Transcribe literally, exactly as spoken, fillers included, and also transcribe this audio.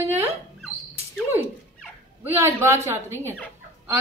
नहीं भाई, आज बात शात नहीं है।